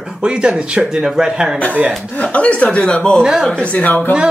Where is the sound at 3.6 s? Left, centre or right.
Left.